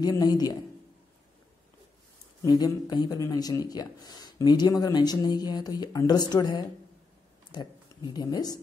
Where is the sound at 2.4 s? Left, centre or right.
Centre.